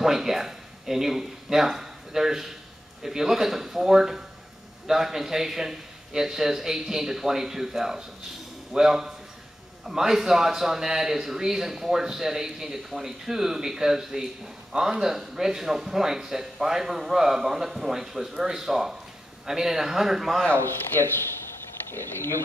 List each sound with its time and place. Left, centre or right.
0.0 s a man's voice: centre
21.9 s speech: left